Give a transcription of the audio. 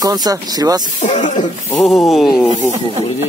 कौन सा श्रीवास? ओह।